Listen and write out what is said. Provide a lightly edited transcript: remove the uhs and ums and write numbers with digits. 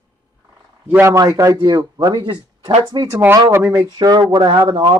Yeah, Mike, I do. Let me just text me tomorrow. Let me make sure what I have in the office.